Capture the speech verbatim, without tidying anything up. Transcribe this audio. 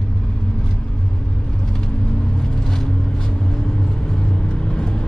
(no speech)